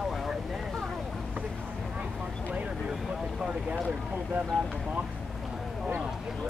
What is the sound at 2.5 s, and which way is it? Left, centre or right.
Vehicle, right.